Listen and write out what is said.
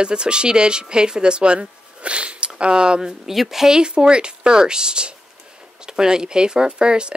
That's what she did. She paid for this one. You pay for it first. Just to point out, you pay for it first.